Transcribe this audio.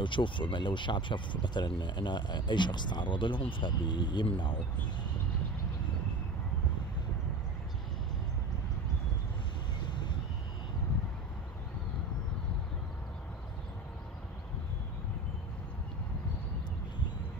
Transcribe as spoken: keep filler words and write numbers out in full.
تشوف لو الشعب شاف مثلا أنا اي شخص تعرض لهم فبيمنعوا.